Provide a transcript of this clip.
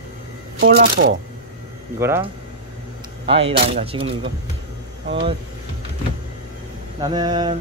폴라포 이거랑, 아니다, 지금은 이거 나는.